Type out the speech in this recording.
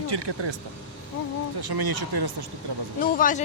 Тільки 300. Ого. Це що мені 400 штук треба зробити. Ну, у вас же.